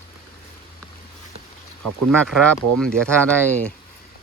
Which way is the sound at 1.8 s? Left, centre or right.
Right.